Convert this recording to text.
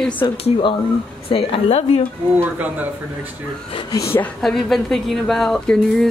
You're so cute, Ollie. Say, I love you. We'll work on that for next year. Yeah. Have you been thinking about your New Year's